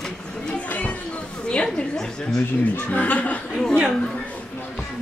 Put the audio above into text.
Нет, нельзя? Очень личное. Нет.